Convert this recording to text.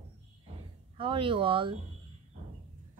How are you all?